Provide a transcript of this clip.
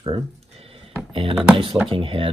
Screw, and a nice looking head.